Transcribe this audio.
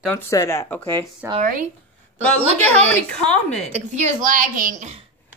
Don't say that, okay? Sorry. But look at how many comments. The computer's lagging.